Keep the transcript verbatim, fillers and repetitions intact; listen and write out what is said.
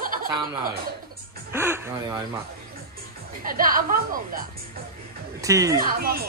စားမလားတော့ဒီမှာဒီမှာ အဲ့ဒါအမမဟုတ်လား။ ထီ။ အမမဟုတ်။